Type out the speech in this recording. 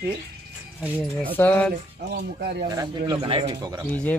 अरे सर. विजय.